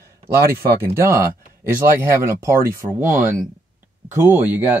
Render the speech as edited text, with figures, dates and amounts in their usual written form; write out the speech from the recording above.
La-di fucking da. It's like having a party for one. Cool, you got